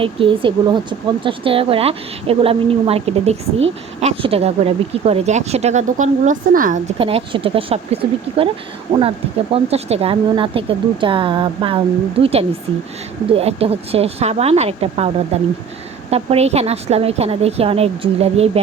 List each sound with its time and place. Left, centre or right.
0.0 s speech: right